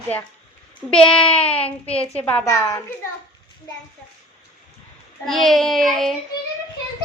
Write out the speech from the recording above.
দেখ, ব্যাং পেয়েছে বাবা। ইয়ে।